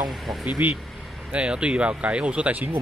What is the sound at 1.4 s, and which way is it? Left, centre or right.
Speech, centre.